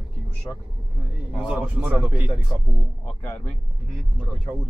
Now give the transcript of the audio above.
Kijussak. A Szentpéteri kapu, akármi. Csak hogyha út.